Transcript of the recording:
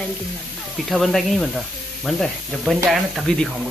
पीठा बन रहा है कि नहीं बन रहा? बन रहा है, जब बन जाएगा ना तभी दिखाऊंगा।